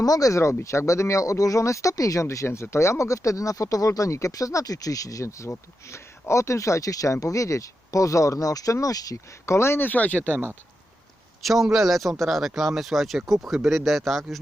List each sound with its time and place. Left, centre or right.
0.0 s speech: left
9.6 s speech: left
11.4 s speech: centre